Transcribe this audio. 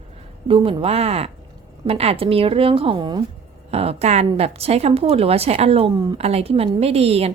ดูเหมือนว่า มันอาจจะมีเรื่องของการแบบใช้คำพูดหรือว่าใช้อารมณ์อะไรที่มันไม่ดีกัน